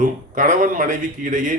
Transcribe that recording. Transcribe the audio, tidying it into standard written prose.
கணவன் மனைவிக்கு இடையே.